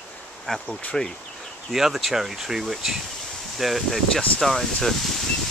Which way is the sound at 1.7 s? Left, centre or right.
Centre.